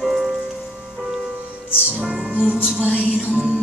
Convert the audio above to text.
Snow glows white on the